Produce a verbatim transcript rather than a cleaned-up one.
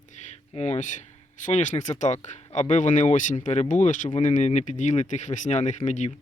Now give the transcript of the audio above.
Ось. Соняшник — це так, аби вони осінь перебули, щоб вони не, не під'їли тих весняних медів.